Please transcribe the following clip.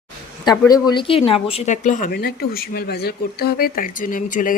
তারপরে বলি কি না বসে থাকলে হবে না, একটু ভুসিমাল বাজার করতে হবে, তার জন্য আমি চলে।